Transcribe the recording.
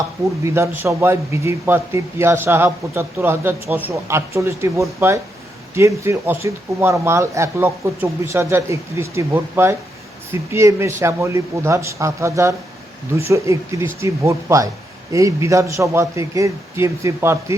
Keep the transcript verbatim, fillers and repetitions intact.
পুর বিধানসভায় বিজেপি প্রার্থী পিয়া সাহা পঁচাত্তর হাজার ছশো আটচল্লিশটি ভোট পায়। টিএমসির অসিত কুমার মাল এক লক্ষ চব্বিশ হাজার একত্রিশটি ভোট পায়। সিপিএমের শ্যামলী প্রধান সাত হাজার দুশো একত্রিশটি ভোট পায়। এই বিধানসভা থেকে টিএমসি প্রার্থী।